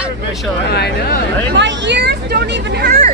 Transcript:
I know. My ears don't even hurt.